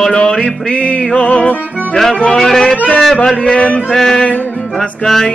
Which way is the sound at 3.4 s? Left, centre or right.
Left.